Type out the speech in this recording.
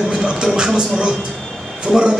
مات أكتر من 5 مرات. في مرة.